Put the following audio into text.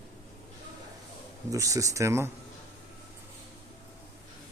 Душ-система.